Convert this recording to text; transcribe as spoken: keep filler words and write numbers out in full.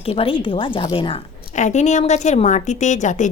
একেবারেই দেওয়া যাবে না। অ্যাডেনিয়াম গাছের মাটিতে যাতে